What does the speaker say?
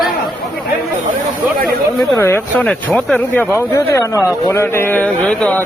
મિત્રો, 176 રૂપિયા ભાવ થયો છે આનો. આ ક્વોલિટી જોઈ તો આ.